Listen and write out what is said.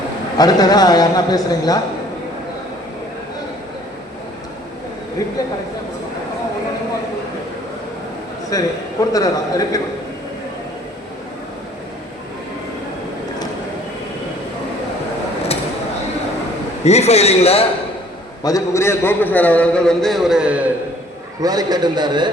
அடுத்ததா யாருன்னா பேசுறீங்களா? ரிப்ளை கடைசியாக. சரி, கொடுத்துட்றேன் ரிப்ளை. இ ஃபைலிங்கில் மதிப்புக்குரிய கோபி சார் அவர்கள் வந்து ஒரு குவாரி கேட்டிருந்தார்.